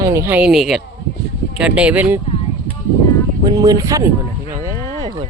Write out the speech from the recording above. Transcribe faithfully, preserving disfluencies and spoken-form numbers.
นี่ให้นี่ก็ ก็ได้เป็น หมื่นหมื่นขั้นพุ่นน่ะพี่น้องเอ้ยพุ่น